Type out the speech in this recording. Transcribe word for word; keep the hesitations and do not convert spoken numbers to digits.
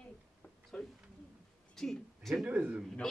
Sorry? Tea. Hinduism. No.